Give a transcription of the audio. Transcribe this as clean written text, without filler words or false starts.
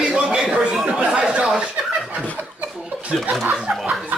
One gay person besides Josh. Yeah, this is wild.